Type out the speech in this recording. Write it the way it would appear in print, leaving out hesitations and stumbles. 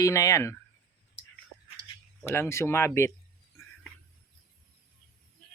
Na yan. Walang sumabit.